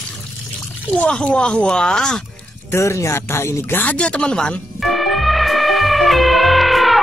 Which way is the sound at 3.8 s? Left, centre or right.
Centre.